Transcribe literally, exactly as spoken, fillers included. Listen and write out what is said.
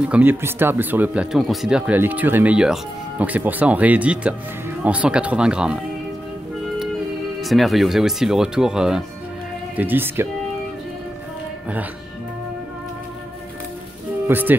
Comme il est plus stable sur le plateau, on considère que la lecture est meilleure. Donc c'est pour ça qu'on réédite en cent quatre-vingts grammes. C'est merveilleux. Vous avez aussi le retour euh, des disques. Voilà. Postérieurs.